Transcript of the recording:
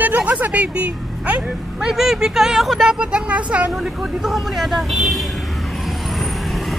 Doon ka sa baby. Ay, may baby kaya ako dapat ang nasa ano likod. Dito ka muna, Ada.